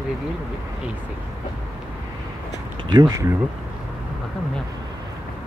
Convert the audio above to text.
Diyelim bir eğsek. Gidiyormuş gibi bak. Bakalım ne yap.